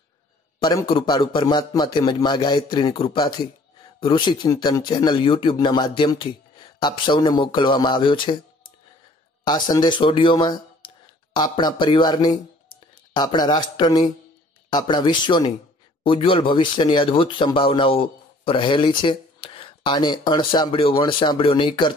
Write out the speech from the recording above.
પરમ કૃપાળુ પરમાત્મા તેમજ મા ગાયત્રીની કૃપાથી ઋષિ ચિંતન ચેનલ યુટ્યુબના માધ્યમથી આપ સૌને મોકલવામાં આવ્યો છે. આ સંદેશ ઓડિયોમાં આપણા પરિવારની, આપણા રાષ્ટ્રની, આપણા વિશ્વની ઉજ્જવલ ભવિષ્યની અદ્ભુત સંભાવનાઓ રહેલી છે. આને અણસાંભળ્યો વણસાંભળ્યો નહીં કરતા.